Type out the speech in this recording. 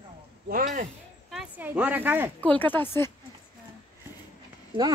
वहाँ रखा है। कोलकाता से। ना।